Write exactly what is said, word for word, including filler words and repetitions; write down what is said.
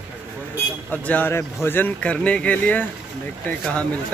अब जा रहे हैं भोजन करने के लिए, देखते हैं कहाँ मिलता।